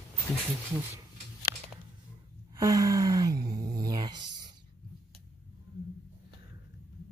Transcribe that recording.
Ah, yes.